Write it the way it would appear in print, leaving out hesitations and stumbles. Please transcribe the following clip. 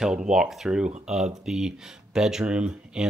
Walkthrough of the bedroom and